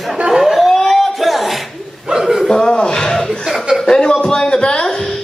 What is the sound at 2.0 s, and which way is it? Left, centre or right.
Chuckle, centre.